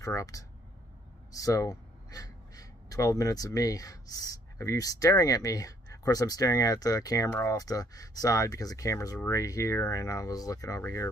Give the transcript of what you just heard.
Corrupt. So, 12 minutes of me, of you staring at me. Of course, I'm staring at the camera off the side because the camera's right here, and I was looking over here.